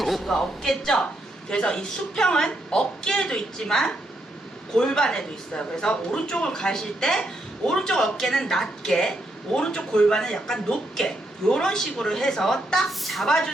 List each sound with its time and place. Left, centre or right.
0.0 s a woman's voice: centre
13.1 s a woman's voice: centre